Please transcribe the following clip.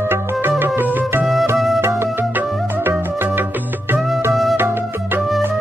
(no speech)